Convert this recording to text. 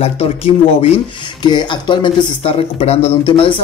Actor Kim Woo-bin, que actualmente se está recuperando de un tema de salud.